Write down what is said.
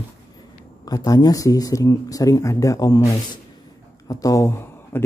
Katanya sih sering ada homeless atau.